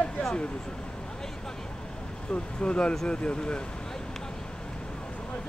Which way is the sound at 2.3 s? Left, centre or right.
Centre.